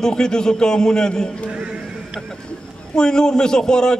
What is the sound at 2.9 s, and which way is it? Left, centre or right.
A man's voice, centre.